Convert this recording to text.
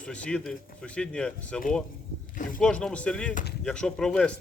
Сусіди, сусіднє село. І в кожному селі, якщо провести.